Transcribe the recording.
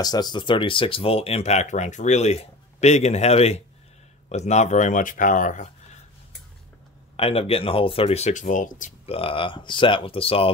That's the 36 volt impact wrench. Really big and heavy with not very much power. I ended up getting the whole 36 volt set with the saw.